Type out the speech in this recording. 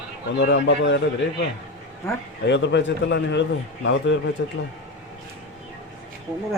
180 ಎರಡು ಐತ್ರಿ. ಹಾಂ. 50 ರೂಪಾಯಿ ಹೆಚ್ಚೈತಲ್ಲ, ನೀವು ಹೇಳುದು 45 ರೂಪಾಯಿ ಹೆಚ್ಚೈತಲ್ಲ. 100.